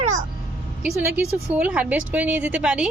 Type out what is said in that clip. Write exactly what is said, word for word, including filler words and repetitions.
কিছু না কিছু ফুল হারভেস্ট করে নিয়ে যেতে পারি।